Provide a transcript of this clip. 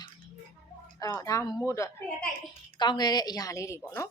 အဲ့တော့ဒါမို့အတွက်ကောင်းခဲ့တဲ့အရာလေးတွေပေါ့နော်။